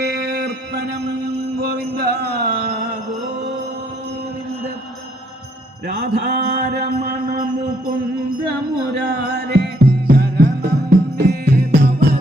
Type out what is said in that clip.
സങ്കീർത്തനം ഗോവിന്ദ ഗോവിന്ദ. രാധാരമണ മുകുന്ദ മുരാരേ ശരണം മേ.